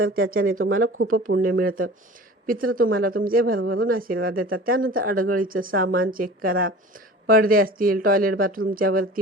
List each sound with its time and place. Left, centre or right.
0.0 s speech: right
1.3 s speech: right